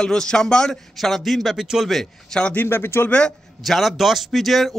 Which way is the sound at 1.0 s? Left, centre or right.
Centre.